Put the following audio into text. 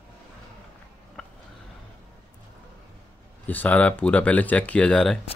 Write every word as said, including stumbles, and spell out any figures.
ये सारा पूरा पहले चेक किया जा रहा है।